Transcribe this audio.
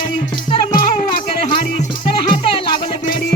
तोर महुआ के हाड़ी, तोर हाथे लागल बेड़ी।